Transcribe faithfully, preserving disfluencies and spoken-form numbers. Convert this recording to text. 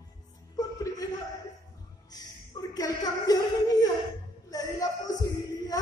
Por primera vez. Porque al cambiar mi vida, le di la posibilidad.